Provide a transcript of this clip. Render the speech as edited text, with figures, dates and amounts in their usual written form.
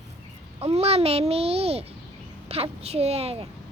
엄마 매미 밥 줘야 돼.